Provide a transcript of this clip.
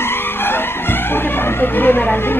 Burada bir meraldim.